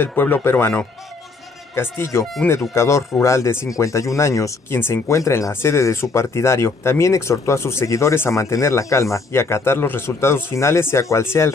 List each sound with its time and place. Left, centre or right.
0.0 s speech: left